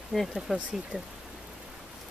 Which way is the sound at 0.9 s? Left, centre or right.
Right.